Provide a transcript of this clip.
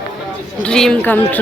Dream come true.